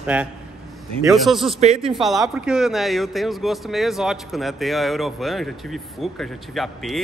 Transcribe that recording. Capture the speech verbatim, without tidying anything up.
Né? Entendeu? Eu sou suspeito em falar porque, né, eu tenho os gostos meio exóticos, né? Tenho a Eurovan, já tive Fuca, já tive A P.